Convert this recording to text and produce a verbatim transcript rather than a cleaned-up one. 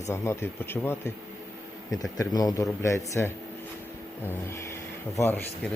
Загнати відпочивати. Він так терміново доробляє це е, варшський.